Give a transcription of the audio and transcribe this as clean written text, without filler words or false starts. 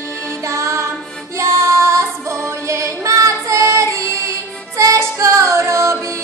Dám ja svojej maceri, ceško.